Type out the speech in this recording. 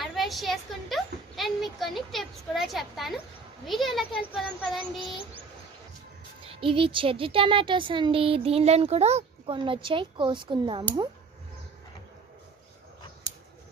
Harvest చేసుకుంటూ నేను మీకు కొన్ని టిప్స్ కూడా చెప్తాను. వీడియోలోకి వెళ్ళిపోదాం పదండి. ఇవి చెర్రీ టమాటోస్ అండి. దీనిలో కూడా కొన్ని వచ్చాయి, కోసుకుందాము.